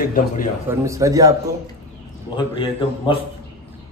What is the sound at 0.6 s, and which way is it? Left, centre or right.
Speech, centre.